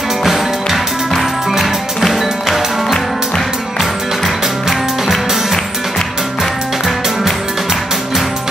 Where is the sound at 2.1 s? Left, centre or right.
Centre.